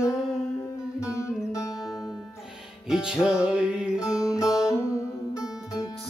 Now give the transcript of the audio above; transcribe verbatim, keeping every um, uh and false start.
Hiç ayrılmadık.